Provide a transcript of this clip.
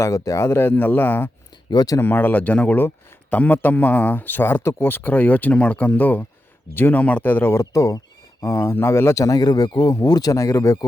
ಆಗುತ್ತೆ. ಆದರೆ ಅದನ್ನೆಲ್ಲ ಯೋಚನೆ ಮಾಡಲ್ಲ ಜನಗಳು. ತಮ್ಮ ತಮ್ಮ ಸ್ವಾರ್ಥಕ್ಕೋಸ್ಕರ ಯೋಚನೆ ಮಾಡ್ಕೊಂಡು ಜೀವನ ಮಾಡ್ತಾಯಿದ್ದಾರೆ ಹೊರ್ತು ನಾವೆಲ್ಲ ಚೆನ್ನಾಗಿರಬೇಕು, ಊರು ಚೆನ್ನಾಗಿರಬೇಕು.